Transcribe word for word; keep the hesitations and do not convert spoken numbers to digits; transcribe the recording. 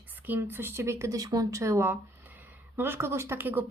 Z kim coś Ciebie kiedyś łączyło. Możesz kogoś takiego.